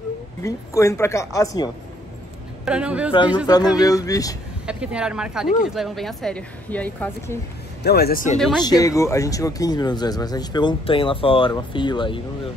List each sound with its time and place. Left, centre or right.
0.4 s speech: centre
2.6 s speech: centre
3.4 s speech: centre
4.6 s speech: centre
7.8 s speech: left
8.4 s speech: centre
8.6 s speech: centre